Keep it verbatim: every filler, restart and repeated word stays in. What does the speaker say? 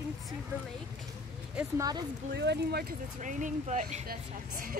To the lake. It's not as blue anymore because it's raining, but That sucks.